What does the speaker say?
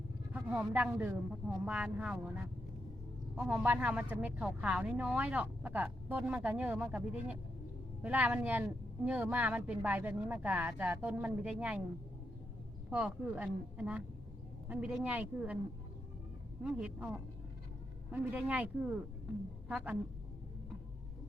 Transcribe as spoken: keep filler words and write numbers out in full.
ผักหอมดั้งเดิมผักหอมบ้านเฮานะ ผักหอมบ้านเฮามันจะเม็ดขาวๆน้อยๆดอกแล้วก็ต้นมันก็เยอะมันก็ไม่ได้เยอะ เวลามันยันเยอะมามันเป็นใบแบบนี้มันก็จะต้นมันไม่ได้ใหญ่ พอคืออันอันนะ มันไม่ได้ใหญ่คืออัน เห็ดออก มันไม่ได้ใหญ่คือผักอัน